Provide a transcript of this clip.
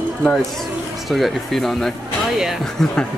Nice. Still got your feet on there. Oh yeah.